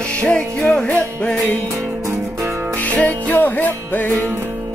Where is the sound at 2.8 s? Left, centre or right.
Left.